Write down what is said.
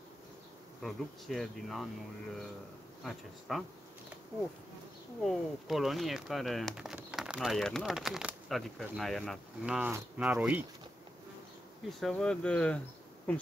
Producție din anul acesta. O colonie care n-a iernat, adică n-a iernat, n-a roit. Și să văd cum.